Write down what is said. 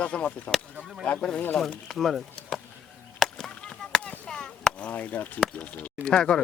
মারতে থাক, একবারে ভেঙে লাগবে। মারেন। হ্যাঁ, এটা ঠিক আছে। হ্যাঁ, করেন।